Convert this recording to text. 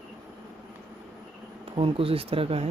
Phone कुछ इस तरह का है।